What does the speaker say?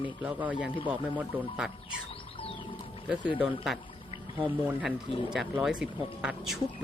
นิกแล้วก็อย่างที่บอกแม่มดโดนตัด ก็คือโดนตัดฮอร์โมนทันทีจาก116ตัดชุบ